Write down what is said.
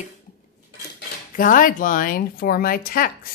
Guideline for my text.